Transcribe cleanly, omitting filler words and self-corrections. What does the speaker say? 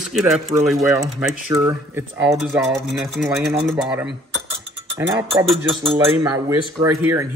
Whisk it up really well. Make sure it's all dissolved, nothing laying on the bottom. And I'll probably just lay my whisk right here and